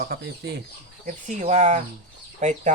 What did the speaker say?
ครับ FC FC ว่าไปต